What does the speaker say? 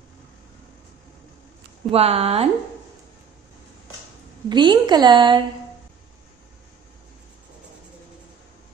1. Green color.